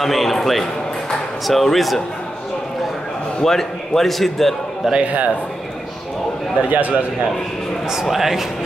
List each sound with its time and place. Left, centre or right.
0.0 s a man's voice: centre
3.4 s a man's voice: centre
4.9 s a man's voice: right
6.7 s a man's voice: right
7.9 s a man's voice: centre